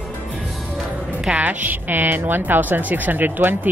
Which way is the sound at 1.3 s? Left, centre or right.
Right.